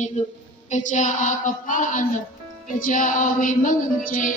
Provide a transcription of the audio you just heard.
Kaja a kaphā ana, kaja awui mangachei.